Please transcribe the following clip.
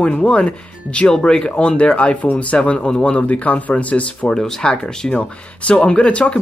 1 jailbreak on their iPhone 7 on one of the conferences for those hackers, you know. So I'm gonna talk